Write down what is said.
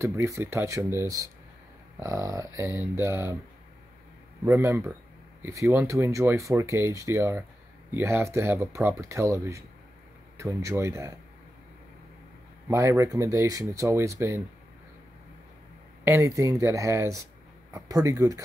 To briefly touch on this, and remember, if you want to enjoy 4K HDR, you have to have a proper television to enjoy that. My recommendation, it's always been anything that has a pretty good